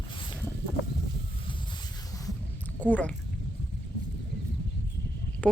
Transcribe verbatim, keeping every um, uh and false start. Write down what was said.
Кура.